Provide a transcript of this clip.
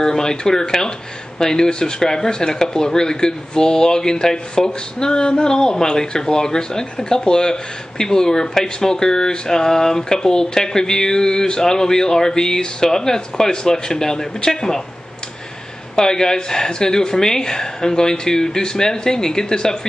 My Twitter account, my newest subscribers, and a couple of really good vlogging type folks. No, not all of my links are vloggers. I got a couple of people who are pipe smokers, a couple tech reviews, automobile, RVs. So I've got quite a selection down there, but check them out. Alright guys, that's going to do it for me. I'm going to do some editing and get this up for